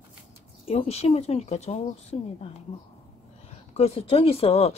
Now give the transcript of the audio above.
여기 심어주니까 좋습니다. 뭐. 그래서 저기서.